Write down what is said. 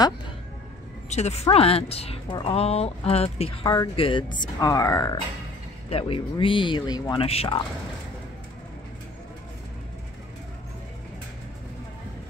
Up to the front where all of the hard goods are that we really want to shop.